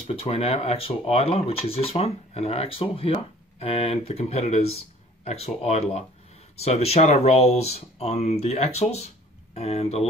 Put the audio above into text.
Between our axle idler, which is this one, and our axle here, and the competitor's axle idler. So the shutter rolls on the axles and a